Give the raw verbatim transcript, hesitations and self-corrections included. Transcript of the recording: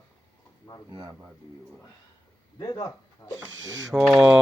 না, বাদ দিবি। দে ধর।